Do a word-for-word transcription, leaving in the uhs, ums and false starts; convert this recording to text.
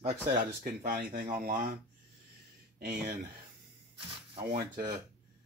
Like I said, I just couldn't find anything online, and I wanted to.